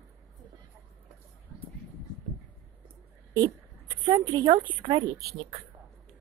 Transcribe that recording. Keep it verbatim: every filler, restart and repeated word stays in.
И в центре елки скворечник.